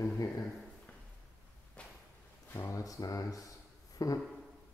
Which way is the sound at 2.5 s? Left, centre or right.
Left.